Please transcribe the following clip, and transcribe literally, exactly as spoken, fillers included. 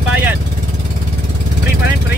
Bayad. Free pa rin, free.